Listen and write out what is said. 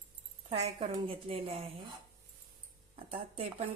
Fry करून घेतलेले आहे. आता ते पण.